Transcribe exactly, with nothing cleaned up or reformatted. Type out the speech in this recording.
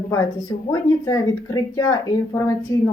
Відбувається сьогодні. Це відкриття інформаційного.